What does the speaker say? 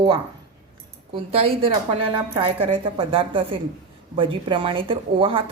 ओवा, कोणताही जर आपल्याला फ्राय करायचा पदार्थ असेल भजीप्रमाणे तर ओवा हा.